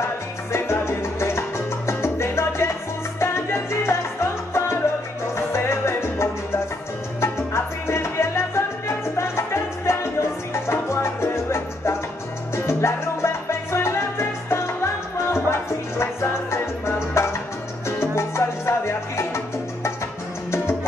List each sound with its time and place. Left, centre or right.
0.0 s salsa music: left
5.3 s music: left
7.2 s salsa music: left
10.5 s music: left
12.5 s salsa music: left
16.0 s music: left